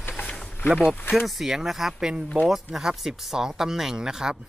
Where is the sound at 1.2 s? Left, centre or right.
Centre.